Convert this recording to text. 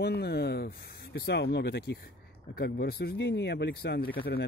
Он писал много таких как бы рассуждений об Александре, которые,